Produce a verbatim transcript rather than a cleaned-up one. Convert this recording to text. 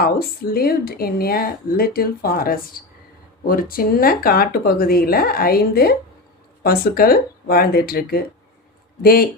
Cows lived in a little forest. ஒரு சின்ன காட்டு பகுதியில் ஐந்து பசுக்கள் வாழ்ந்துட்டுருக்கு. They.